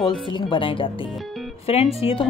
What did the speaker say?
Fall ceiling बनाई जाती है। फ्रेंड्स, ये तो